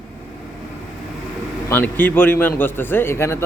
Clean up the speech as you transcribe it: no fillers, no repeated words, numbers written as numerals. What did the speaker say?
মানে কি পরিমাণ গছতেছে। এখানে তো।